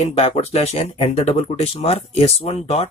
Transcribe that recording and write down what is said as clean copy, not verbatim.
Backward slash n, end the double quotation mark, s1 dot.